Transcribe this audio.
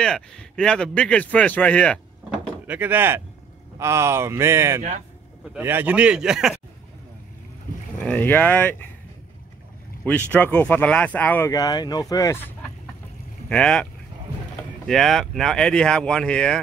Here. He has the biggest fish right here. Look at that. Oh man. Yeah, you need. Yeah. There you go. We struggle for the last hour, guy. No fish. Yeah. Yeah. Now Eddie have one here.